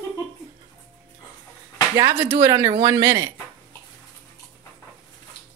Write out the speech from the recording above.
You have to do it under 1 minute.